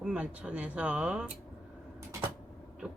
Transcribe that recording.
조금만 쳐내서.